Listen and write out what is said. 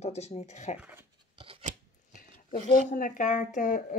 Dat is niet gek. De volgende kaarten.